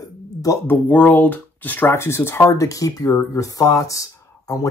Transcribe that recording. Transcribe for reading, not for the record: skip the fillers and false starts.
The world distracts you, so it's hard to keep your thoughts on what